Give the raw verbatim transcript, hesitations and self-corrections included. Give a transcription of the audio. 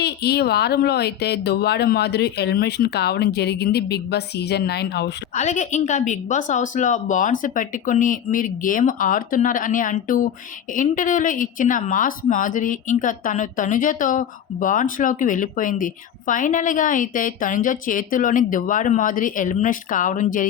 ఈ వారంలో అయితే దువ్వాడ మాధురి ఎలిమినేషన్ కావడం జరిగింది big boss season nine house. అలాగే ఇంకా బిగ్ బాస్ హౌస్లో బాండ్స్ పెట్టుకుని మీరు గేమ్ ఆడుతున్నారు అని అంటూ ఇంటర్వ్యూలో ఇచ్చిన మాస్ మాధురి ఇంకా తను తనుజతో బాండ్స్లోకి వెళ్ళిపోయింది. ఫైనల్గా అయితే తనుజ చేతిలోని దువ్వాడ మాధురి ఎలిమినేషన్ కావడం జరిగింది.